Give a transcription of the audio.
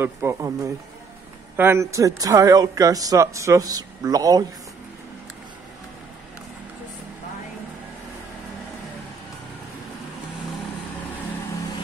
But I mean, and today I guess that's just life. Just bye.